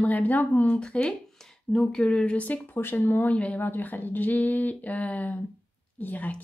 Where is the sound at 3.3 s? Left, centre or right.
Left.